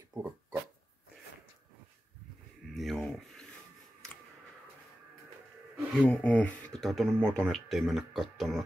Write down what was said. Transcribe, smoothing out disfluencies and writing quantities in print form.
Purkka. Joo. Joo, pitää tuonne Motonettiin mennä katsomaan.